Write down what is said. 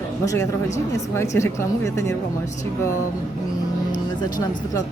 Może ja trochę dziwnie, słuchajcie, reklamuję te nieruchomości, bo zaczynam zwykle od